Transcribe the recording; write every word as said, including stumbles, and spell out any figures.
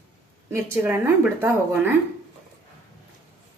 ಮಿರ್ಚಿಗಳನ್ನು ಬಿಡ್ತಾ ಹೋಗೋಣ.